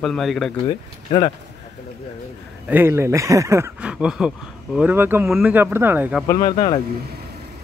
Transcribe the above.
கப்பல் மாதிரி கிடக்குது. என்னடா? ஏ இல்லை இல்லை, ஓ ஒரு பக்கம் முன்னுக்கு அப்படி தான் கிடக்கு, கப்பல் மாதிரி தான் கிடக்குது.